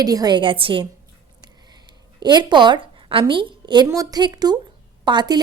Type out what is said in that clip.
Ready হয়ে গেছে। এরপর আমি এর মধ্যে একটু পাতিলে।